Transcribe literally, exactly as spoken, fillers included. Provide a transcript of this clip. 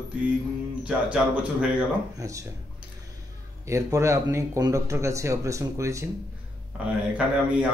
তিন চার চার বছর হয়ে গেল। আচ্ছা, এরপরে আপনি কোন ডক্টর কাছে অপারেশন করেছেন? এখানে আমি।